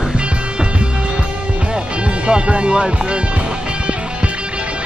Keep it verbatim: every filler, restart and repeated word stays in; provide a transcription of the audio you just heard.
Yeah, you can conquer any wave, sir.